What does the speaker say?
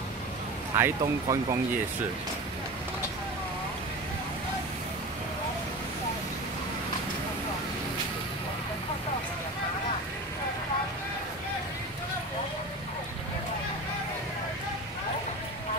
台东观光夜市。